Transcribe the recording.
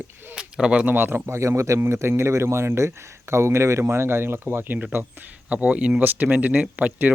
റബ്ബറിന്ന് മാത്രം. ബാക്കി നമുക്ക് തെങ്ങിൽ വരുമാനമുണ്ട്, കവുങ്ങിലെ വരുമാനം കാര്യങ്ങളൊക്കെ ബാക്കിയുണ്ട് കേട്ടോ. അപ്പോൾ ഇൻവെസ്റ്റ്മെൻറ്റിന് പറ്റിയൊരു.